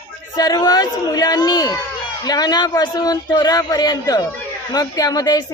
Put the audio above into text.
सर्वच मुलांनी लहानापासून थोरापर्यंत, मग त्यामध्ये.